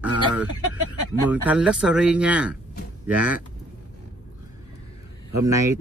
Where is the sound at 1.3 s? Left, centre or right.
Centre.